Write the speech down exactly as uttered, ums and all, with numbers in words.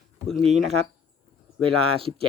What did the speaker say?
พรุ่งนี้นะครับ เวลา สิบเจ็ด